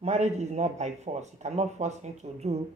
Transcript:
Marriage is not by force. You cannot force him to do.